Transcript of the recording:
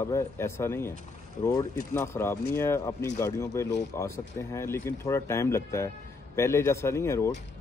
है, ऐसा नहीं है। रोड इतना ख़राब नहीं है, अपनी गाड़ियों पे लोग आ सकते हैं, लेकिन थोड़ा टाइम लगता है, पहले जैसा नहीं है रोड।